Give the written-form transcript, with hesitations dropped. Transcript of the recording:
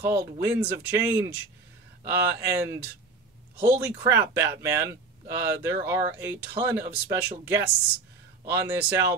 Called Winds of Change. And holy crap, Batman. There are a ton of special guests on this album.